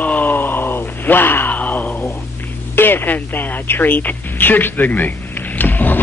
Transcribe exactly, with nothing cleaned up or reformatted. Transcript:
Oh, wow. Isn't that a treat? Chicks dig me.